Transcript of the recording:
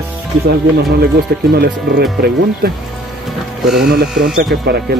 Quizás a algunos no les guste que uno les repregunte, pero uno les pregunta que para qué.